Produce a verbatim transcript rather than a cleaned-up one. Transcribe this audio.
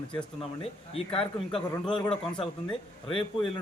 చేస్తున్నామండి. ఈ కార్యక్రమం ఇంకా ఒక రెండు రోజులు కూడా కొనసాగుతుంది. రేపు, ఎల్లుండి.